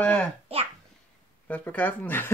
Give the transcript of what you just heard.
Ja. Pas på kaffen.